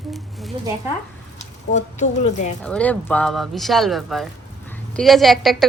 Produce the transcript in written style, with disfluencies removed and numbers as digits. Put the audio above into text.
এগুলো দেখা, কতগুলো দেখ। ওরে বাবা, বিশাল ব্যাপার। ঠিক আছে, একটা একটা।